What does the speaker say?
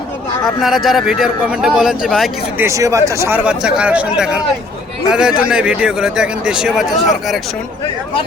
আপনারা যারা ভিডিওর কমেন্টে বলেন যে ভাই কিছু দেশীয় বাচ্চা ষাঁড় বাচ্চা কালেকশন দেখান, তাদের জন্য এই ভিডিওগুলো দেখেন। দেশীয় বাচ্চা ষাঁড় কালেকশন।